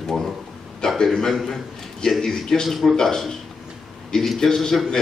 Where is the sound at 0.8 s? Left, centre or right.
Centre.